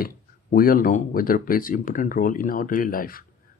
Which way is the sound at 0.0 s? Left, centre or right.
Left.